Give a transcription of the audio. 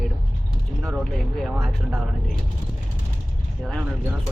ஆகிடும். சின்ன ரோட்டில் எங்கே எவன் ஆக்சிடென்ட் ஆகிறானே தெரியாது. இதெல்லாம் இவனுக்கு.